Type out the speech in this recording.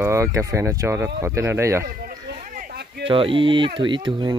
Cà phê nó cho ra khỏi tên ở đây rồi. Cho ít thu.